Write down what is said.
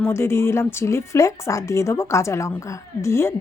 মধ্যে দিয়ে দিলাম চিলি ফ্লেক্স আর দিয়ে দেবো কাঁচা লঙ্কা দিয়ে।